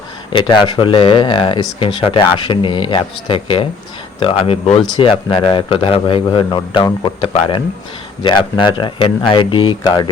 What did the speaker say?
এটা আসলে স্ক্রিনশটে আসেনি অ্যাপস থেকে, তো আমি বলছি আপনারা একটু ধারাবাহিকভাবে নোট ডাউন করতে পারেন যে আপনার এনআইডি কার্ডে।